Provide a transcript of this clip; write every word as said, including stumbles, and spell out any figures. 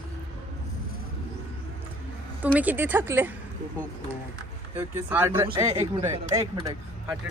तुम्ही किती थकले? खूप. एक मिनिट, एक मिनिट. हार्ट.